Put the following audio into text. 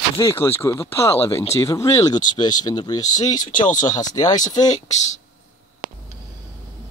The vehicle is equipped with a part leather interior for really good space within the rear seats, which also has the Isofix.